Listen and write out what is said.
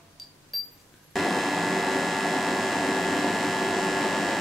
(no speech)